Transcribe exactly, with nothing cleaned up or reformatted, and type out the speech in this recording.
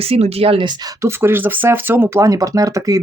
Діяльність. Тут, скоріш за все, в цьому плані партнер такий.